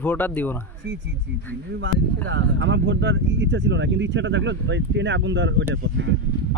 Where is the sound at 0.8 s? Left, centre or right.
Right.